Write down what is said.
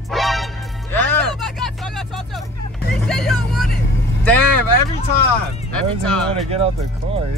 Yeah. I got you, I got you, I'll tell you. He said you don't want it. Damn, every time. Every time. I want to get out the car.